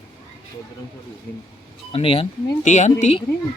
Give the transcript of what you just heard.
Sobrang saluhin. Ano yan? Tea yan? Tea? Green.